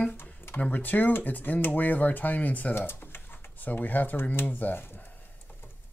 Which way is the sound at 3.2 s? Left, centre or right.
Left.